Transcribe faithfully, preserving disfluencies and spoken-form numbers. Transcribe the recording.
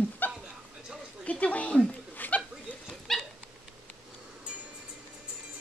Call now and tell us where you Get the want your brand win. new computer and free gift shipped today.